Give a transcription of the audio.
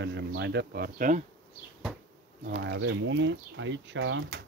Mergem mai departe. Mai avem unul aici.